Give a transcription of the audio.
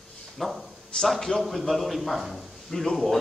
No? Sa che ho quel valore in mano, lui lo vuole.